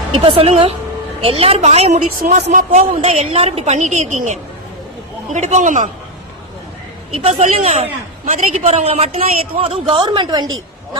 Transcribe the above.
இப்ப சொல்லுங்க, எல்லாரும் வாயை மூடி சும்மா சும்மா போகவும் தான் எல்லாரும் இப்படி பண்ணிட்டே இருக்கீங்க. இங்கிட்டு போங்கம்மா. இப்ப சொல்லுங்க, மதுரைக்கு போறவங்கள மட்டும்தான் ஏத்துவோம், அதுவும் கவர்மெண்ட் வண்டி.